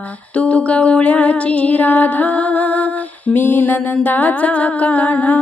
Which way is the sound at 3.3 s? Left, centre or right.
Left.